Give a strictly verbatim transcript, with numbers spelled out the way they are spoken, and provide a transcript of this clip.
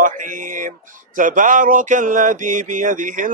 الرحيم. تبارك الذي بيده.